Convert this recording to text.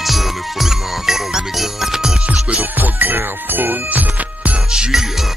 Doing it for the 9-4, nigga. So stay the fuck down, fool. Yeah.